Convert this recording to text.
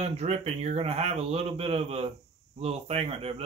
Done dripping, you're going to have a little bit of a little thing right there, but